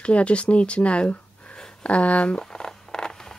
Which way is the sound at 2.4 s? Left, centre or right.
Centre.